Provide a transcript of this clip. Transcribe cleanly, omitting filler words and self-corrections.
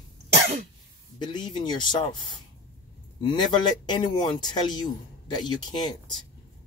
Believe in yourself. Never let anyone tell you that you can't.